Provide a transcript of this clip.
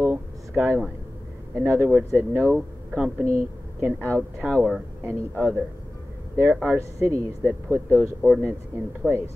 Skyline. In other words, that no company can out-tower any other. There are cities that put those ordinances in place.